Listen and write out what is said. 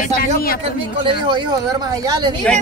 Salió porque el Nico le dijo, hijo, duermas allá, le dijo.